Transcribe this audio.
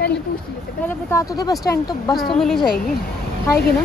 पहले बता तो दे, बस स्टैंड तो बस तो मिल ही जाएगी, खाएगी ना।